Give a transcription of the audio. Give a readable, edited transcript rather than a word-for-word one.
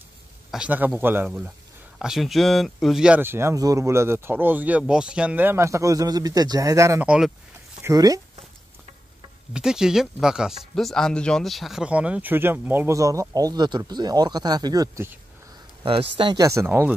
Ana shunaqa buqalar bular. Shuning uchun o'zgarishi ham zo'r bo'ladi. Tarozga bosganda ham mana shunaqa o'zimizni bitta jaydarini olib ko'ring. Bitta keyin baqasiz. Biz Andijonda Shahrixonani Cho'ja mol bozorining oldida turibmiz. Endi orqa tarafiga o'tdik. Stankasini oldida.